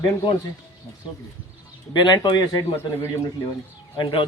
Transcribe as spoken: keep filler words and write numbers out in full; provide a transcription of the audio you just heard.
બેન કોણ છે? છોકરી. બેન, આઈન પાવી સાઈડમાં, તને વિડીયો નથી લેવાની. અને.